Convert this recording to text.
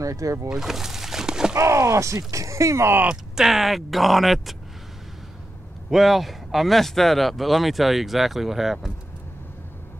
Right there, boys. Oh, she came off. Daggone it. Well, I messed that up, but let me tell you exactly what happened.